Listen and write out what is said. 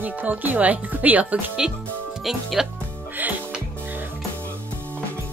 아니, 거기 말고 여기 땡기라.